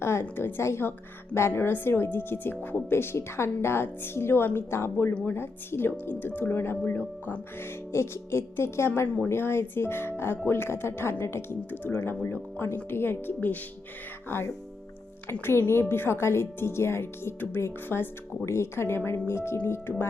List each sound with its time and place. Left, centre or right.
0.0 s a woman's voice: left
9.0 s a woman's voice: centre
9.3 s a woman's voice: left